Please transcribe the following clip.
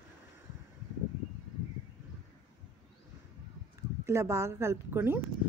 ఇలా బాగా కలుపుకొని.